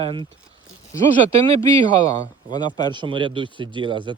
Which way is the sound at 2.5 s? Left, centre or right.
Centre.